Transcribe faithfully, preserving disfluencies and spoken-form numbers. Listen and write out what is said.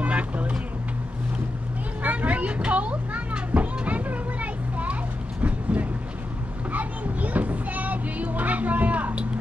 Back, Billy. Are, are you cold? Mama, remember what I said? I mean, you said. Do you want to dry off?